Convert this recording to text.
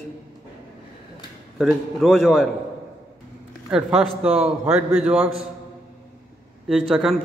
That is rose oil. At first the white beeswax is taken.